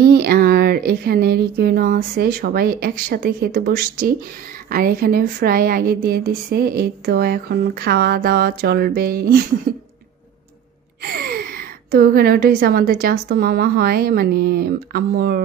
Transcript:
আর এখানে রিকুইনও আছে, সবাই একসাথে খেতে বসছি। আর এখানে ফ্রাই আগে দিয়ে দিছে, এই তো এখন খাওয়া দাওয়া চলবেই। তো ওখানে ওটা হচ্ছে আমাদের চাস্তো মামা হয়, মানে আম্মুর।